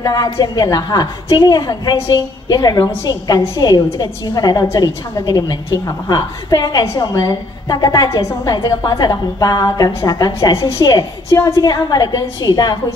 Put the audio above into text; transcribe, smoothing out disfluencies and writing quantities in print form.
大家见面了哈，今天也很开心，也很荣幸，感谢有这个机会来到这里唱歌给你们听，好不好？非常感谢我们大哥大姐送来这个发财的红包，感谢感谢，谢谢。希望今天安排的歌曲大家会。